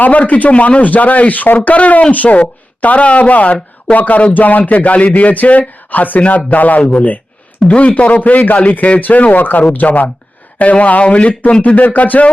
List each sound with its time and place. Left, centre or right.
0.0 s a man's voice: left